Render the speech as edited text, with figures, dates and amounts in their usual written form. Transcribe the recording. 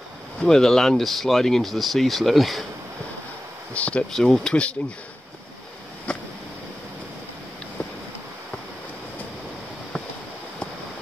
Where the land is sliding into the sea slowly. The steps are all twisting.